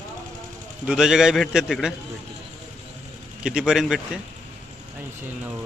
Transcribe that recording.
दुधाच्या गाय भेटतात तिकडे? कितीपर्यंत भेटते? 80, 90.